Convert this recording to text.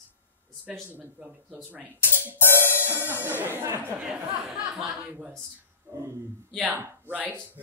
especially when thrown at close range. Kanye West. Yeah, right?